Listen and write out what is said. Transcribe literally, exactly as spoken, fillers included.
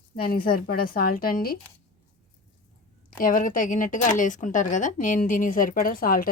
దానికి సరిపడా సాల్ట్ అండి. ఎవరికి తగినట్టుగా వాళ్ళు వేసుకుంటారు కదా, నేను దీనికి సరిపడా సాల్ట్.